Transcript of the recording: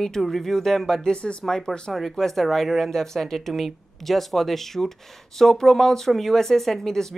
To review them, but this is my personal request. The Rider M, they have sent it to me just for this shoot. So ProMounts from USA sent me this